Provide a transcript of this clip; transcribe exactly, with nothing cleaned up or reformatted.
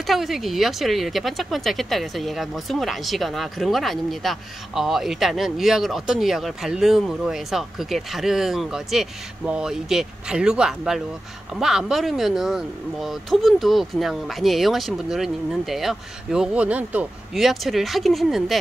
그렇다고 해서 이게 유약 처리를 이렇게 반짝반짝 했다 그래서 얘가 뭐 숨을 안 쉬거나 그런 건 아닙니다. 어, 일단은 유약을 어떤 유약을 바름으로 해서 그게 다른 거지, 뭐 이게 바르고 안 바르고, 뭐 안 바르면은 뭐 토분도 그냥 많이 애용하신 분들은 있는데요. 요거는 또 유약 처리를 하긴 했는데.